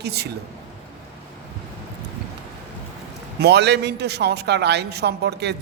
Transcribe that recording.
কী ছিল? Morley Minto সংস্কার আইন সম্পর্কে।